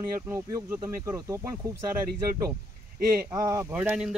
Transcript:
અર્કનો ઉપયોગ જો તમે કરો તો પણ ખૂબ સારા રિઝલ્ટો એ આ ભરડાની અંદર.